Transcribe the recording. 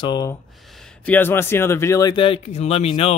So if you guys want to see another video like that, you can let me know.